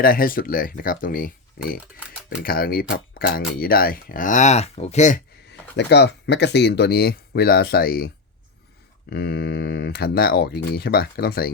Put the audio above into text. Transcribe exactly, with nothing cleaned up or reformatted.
ได้ให้สุดเลยนะครับ ตรงนี้นี่เป็นขาตรงนี้พับกลางอย่างนี้ได้อ่าโอเค แล้วก็ magazine ตัวนี้เวลาใส่ อืมหันหน้าออกอย่างนี้ใช่ป่ะก็ต้องใส่